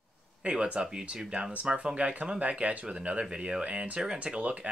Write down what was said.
Hey, what's up YouTube? Down the Smartphone Guy coming back at you with another video, and today we're going to take a look